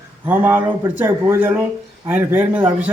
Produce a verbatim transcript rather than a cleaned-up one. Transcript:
హోమాలు, ప్రత్యేక పూజలు, ఆయన పేరు మీద అభిషేకం.